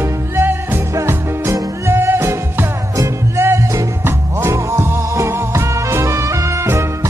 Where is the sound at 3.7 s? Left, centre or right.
Right.